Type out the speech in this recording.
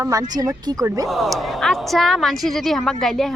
মানসি হামাক কি করবে? আচ্ছা, মানসি যদি হামাক গাইলে।